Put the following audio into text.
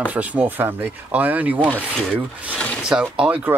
For a small family, I only want a few, so I grow.